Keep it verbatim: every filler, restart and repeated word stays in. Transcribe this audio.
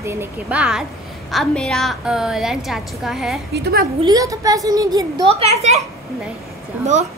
देने के बाद अब मेरा लंच आ चुका है। ये तो मैं भूल गया था, पैसे नहीं दिए। दो पैसे नहीं, दो।